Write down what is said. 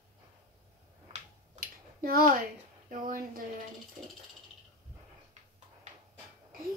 No, it won't do anything.